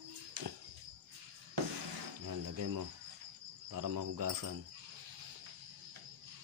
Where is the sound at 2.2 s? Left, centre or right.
Right.